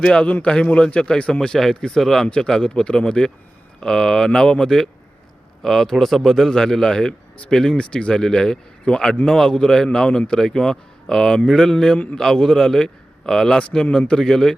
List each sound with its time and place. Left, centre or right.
0.0 s a man's voice: centre
2.2 s a man's voice: centre
13.6 s a man's voice: left